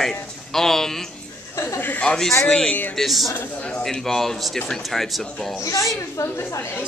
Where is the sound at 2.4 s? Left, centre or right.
Centre.